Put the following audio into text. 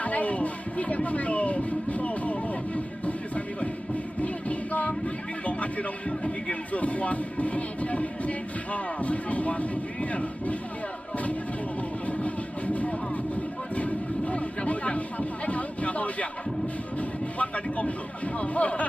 来，你食看觅。好好好，这啥物货？有金菇。金菇啊，这拢已经做干。嘿，对，啊，做干，哎呀。对。好好好。好食。真好食，真好食。我共你讲过。哦，好。